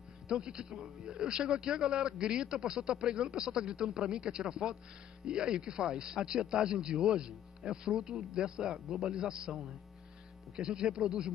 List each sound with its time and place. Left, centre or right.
0.3 s speech: right
9.1 s speech: right